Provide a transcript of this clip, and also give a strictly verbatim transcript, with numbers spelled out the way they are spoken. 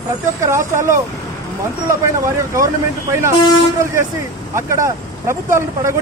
ప్రతి ఒక్క రాష్ట్రాల్లో మంత్రుల పైన, వారి యొక్క గవర్నమెంట్ పైన కుట్రలు చేసి అక్కడ ప్రభుత్వాలను పడగొట్టి.